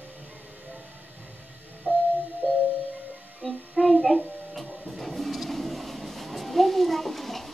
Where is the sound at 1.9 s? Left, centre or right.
Right.